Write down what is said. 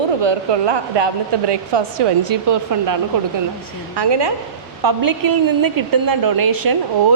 100 പേർക്കുള്ള രാവിലത്തെ ബ്രേക്ക്ഫാസ്റ്റ് വഞ്ചിപ്പൂർ ഫണ്ടാണ് കൊടുക്കുന്നത്. അങ്ങനെ പബ്ലിക്കിൽ നിന്ന് കിട്ടുന്ന ഡൊണേഷൻ.